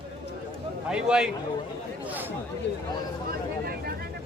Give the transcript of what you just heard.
Five white.